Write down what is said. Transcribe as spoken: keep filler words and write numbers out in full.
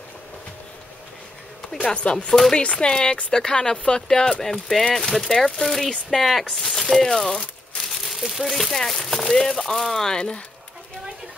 We got some fruity snacks. They're kind of fucked up and bent, but they're fruity snacks still. The fruity snacks live on. I feel like an